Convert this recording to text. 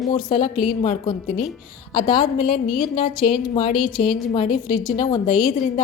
3 ಸಲ ಕ್ಲೀನ್ ಮಾಡ್ಕೊತೀನಿ. ಅದಾದಮೇಲೆ ನೀರನ್ನ ಚೇಂಜ್ ಮಾಡಿ ಚೇಂಜ್ ಮಾಡಿ ಫ್ರಿಜ್ಜನ್ನ ಒಂದು 5ರಿಂದ